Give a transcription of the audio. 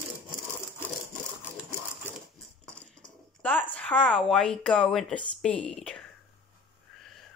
That's how I go into speed.